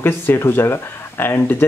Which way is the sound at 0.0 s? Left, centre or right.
Left.